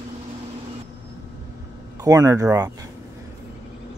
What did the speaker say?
Corner drop.